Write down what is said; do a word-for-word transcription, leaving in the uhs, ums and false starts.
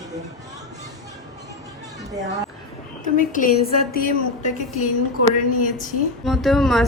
তুমি ক্লিনজার দিয়ে মুখটাকে ক্লিন করে নিয়েছি। মধ্যেও।